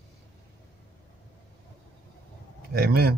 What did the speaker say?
Amen.